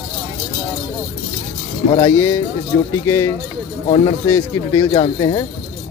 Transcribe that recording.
और आइए इस जोटी के ऑनर से इसकी डिटेल जानते हैं।